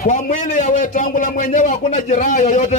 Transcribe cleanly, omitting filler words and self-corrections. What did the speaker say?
Kwa mwili ya Wetangula mwenyewe hakuna jeraha yoyote.